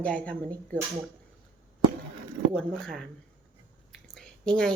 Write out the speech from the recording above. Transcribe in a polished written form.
ยายทำอันนี้เกือบหมด กวนมะขาม ยังไง